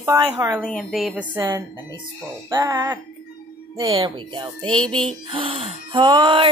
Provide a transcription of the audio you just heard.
By Harley and Davidson. Let me scroll back. There we go, baby.